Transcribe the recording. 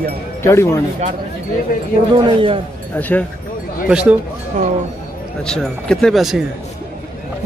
क्या डिमांड है? उर्दू नहीं यार। अच्छा, पश्तो? हाँ। अच्छा, कितने पैसे हैं?